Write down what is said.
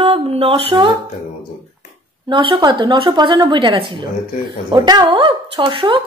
900 কত, 995 টাকা ছিল। ওটাও 600।